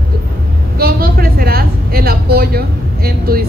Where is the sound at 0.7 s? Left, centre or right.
Right.